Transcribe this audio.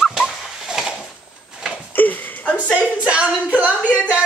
I'm safe and sound in Colombia,